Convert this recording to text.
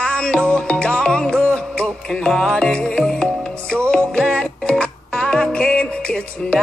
I'm no longer broken hearted. So glad I came here tonight.